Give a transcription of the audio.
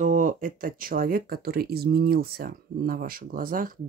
То это человек, который изменился на ваших глазах.